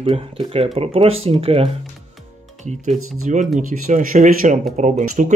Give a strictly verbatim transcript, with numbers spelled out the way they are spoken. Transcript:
Такая простенькая. Какие-то эти диодники. Все, еще вечером попробуем. Штука.